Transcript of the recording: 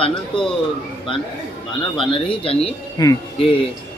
बानर तो बानर बानर ही जानिए। ये।